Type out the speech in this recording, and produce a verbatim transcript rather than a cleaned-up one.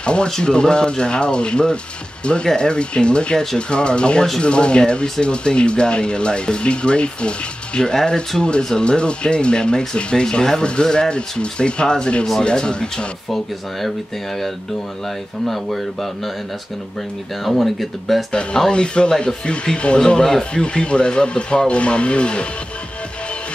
I want you to look around your house, look, look at everything, look at your car. Look at your I want you to look at every single thing you got in your life. Be grateful. Your attitude is a little thing that makes a big difference. so Have a good attitude. Stay positive all the time. See, I just be trying to focus on everything I gotta do in life. I'm not worried about nothing that's gonna bring me down. I wanna get the best out of life. I only feel like a few people in the There's only a few people that's up to par with my music.